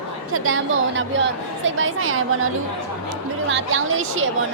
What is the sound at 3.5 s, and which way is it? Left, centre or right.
Speech, right.